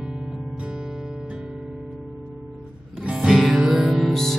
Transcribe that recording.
I'm feeling.